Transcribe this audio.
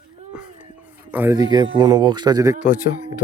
আর এদিকে পুরোনো বক্সটা যে দেখতে পাচ্ছ, এটা।